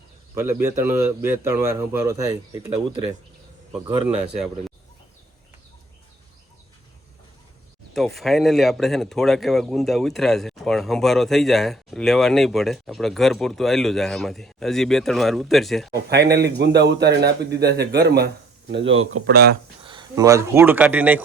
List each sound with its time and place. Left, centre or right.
0.3 s a man's voice: centre
7.9 s speech: centre
16.0 s speech: right
19.3 s speech: right
19.8 s speech: centre